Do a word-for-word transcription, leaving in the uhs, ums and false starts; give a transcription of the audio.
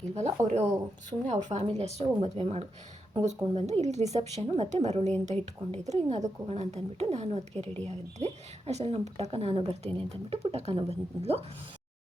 ಇಲ್ವಲ್ಲ, ಅವರು ಸುಮ್ಮನೆ ಅವ್ರ ಫ್ಯಾಮಿಲಿ ಅಷ್ಟೇ ಹೋಗಿ ಮದುವೆ ಮಾಡಿ ಮುಗಿಸ್ಕೊಂಡು ಬಂದು ಇಲ್ಲಿ ರಿಸೆಪ್ಷನು ಮತ್ತು ಮರುಳಿ ಅಂತ ಇಟ್ಕೊಂಡಿದ್ರು. ಇನ್ನು ಅದಕ್ಕೆ ಹೋಗೋಣ ಅಂತ ಅಂದ್ಬಿಟ್ಟು ನಾನು ಅದಕ್ಕೆ ರೆಡಿ ಆಗಿದ್ವಿ. ಅಷ್ಟರಲ್ಲಿ ನಮ್ಮ ಪುಟ್ಟಕ್ಕ ನಾನು ಬರ್ತೀನಿ ಅಂತ ಅಂದ್ಬಿಟ್ಟು ಪುಟ್ಟಕ್ಕನೂ ಬಂದ್ಲು.